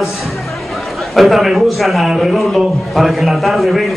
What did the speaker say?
Ahorita me buscan a Redondo para que en la tarde venga.